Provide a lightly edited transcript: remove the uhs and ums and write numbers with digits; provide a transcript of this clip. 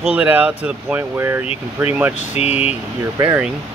Pull it out to the point where you can pretty much see your bearing.